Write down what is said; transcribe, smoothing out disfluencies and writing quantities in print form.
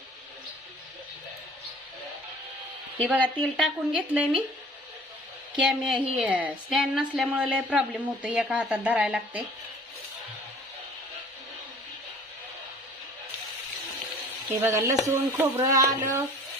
हे बघा, तेल टाकून घेतलंय मी. ही स्टँड नसल्यामुळे लय प्रॉब्लेम होतो, एका हातात धरायला लागते. हे बघा, लसूण, खोबरं, आलं.